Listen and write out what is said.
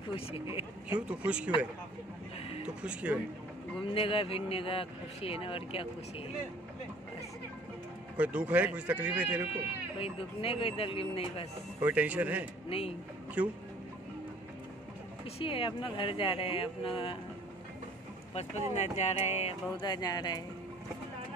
खुश है। क्यों तू खुश क्यों है? तू खुश क्यों है? घूमने का फिरने का खुशी है ना, और क्या खुशी है बस। कोई दुख है, कुछ तकलीफ है तेरे को? कोई दुख नहीं, कोई तकलीफ नहीं, बस। कोई टेंशन है? नहीं। क्यों? खुशी है, अपना घर जा रहे हैं, अपना पशुपतिनाथ जा रहे हैं, बहुधा जा रहे हैं।